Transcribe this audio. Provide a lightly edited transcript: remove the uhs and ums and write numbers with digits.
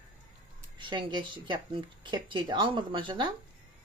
Şengeçlik yaptım. Kepçeyi de almadım aşağıdan.